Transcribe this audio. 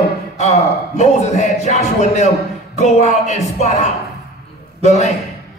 Moses had Joshua and them go out and spot out the land.